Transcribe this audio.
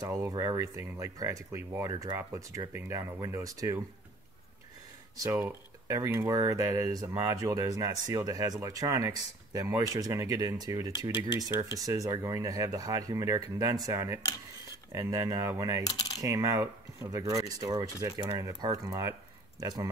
All over everything, like practically water droplets dripping down the windows too. So everywhere that is a module that is not sealed that has electronics, that moisture is going to get into. The 2-degree surfaces are going to have the hot humid air condense on it. And then when I came out of the grocery store, which is at the other end of the parking lot, that's when